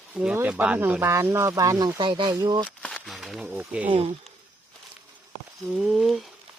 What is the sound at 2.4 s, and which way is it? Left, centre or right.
Speech, right.